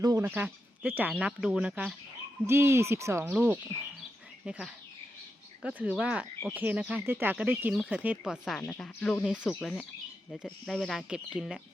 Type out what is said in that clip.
ลูกนะคะเจ๊จ๋านับดูนะคะ22ลูก นี่ค่ะ ก็ถือว่าโอเคนะคะเจ๊จ๋าก็ได้กินมะเขือเทศปลอดสารนะคะลูกนี้สุกแล้วเนี่ยเดี๋ยวจะได้เวลาเก็บกินแล้ว